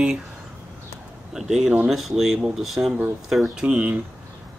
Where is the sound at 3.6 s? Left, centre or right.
Centre.